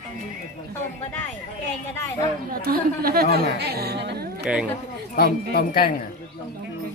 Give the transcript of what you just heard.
ต้มก็ได้ แกงก็ได้นะ ต้มอ่ะ แกง ต้มแกงอ่ะ.